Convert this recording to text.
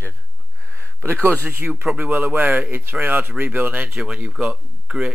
But of course, as you're probably well aware, it's very hard to rebuild an engine when you've got